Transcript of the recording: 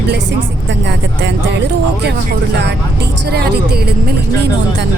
Blessing ಸಿಕ್ದಂಗೆ ಆಗುತ್ತೆ ಅಂತ ಹೇಳಿದ್ರು. ಓಕೆ, ಅವ್ರಲ್ಲ ಟೀಚರೇ ಆ ರೀತಿ ಹೇಳಿದ್ಮೇಲೆ ಇನ್ನೇನು ಅಂತ.